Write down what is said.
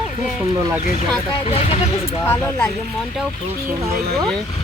খুব সুন্দর লাগে জায়গাটা, জায়গাটা বেশ ভালো লাগে, মনটাও ফ্রি হয় গো।